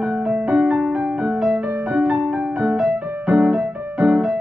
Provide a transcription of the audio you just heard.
(no speech)